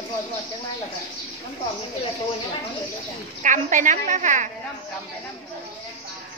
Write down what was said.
นวดๆ จังนั้นแล้วก็น้ำตอนนี้ก็ตัวนี้ กำไปนำนะคะ ไปนำ กำไปนำ